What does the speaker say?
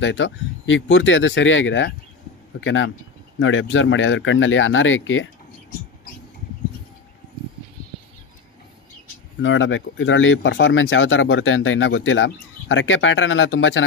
ಆಯಿತು. ಈಗ ಪೂರ್ತಿ ಅದು ಸರಿಯಾಗಿದೆ. ಓಕೆನಾ? ನೋಡಿ, ಅಬ್ಸರ್ವ್ ಮಾಡಿ, ಅದ್ರ ಕಣ್ಣಲ್ಲಿ ಅನಾರಿ ಅಕ್ಕಿ ನೋಡಬೇಕು. ಇದರಲ್ಲಿ ಪರ್ಫಾರ್ಮೆನ್ಸ್ ಯಾವ ಥರ ಬರುತ್ತೆ ಅಂತ ಇನ್ನೂ ಗೊತ್ತಿಲ್ಲ. ರೆಕ್ಕೆ ಪ್ಯಾಟ್ರನ್ ಎಲ್ಲ ತುಂಬ ಚೆನ್ನಾಗಿ.